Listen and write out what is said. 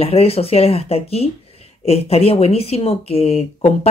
Las redes sociales hasta aquí. Estaría buenísimo que compartan.